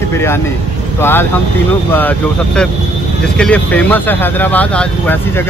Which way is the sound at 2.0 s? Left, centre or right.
Centre.